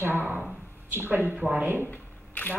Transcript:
Cicălitoare, da?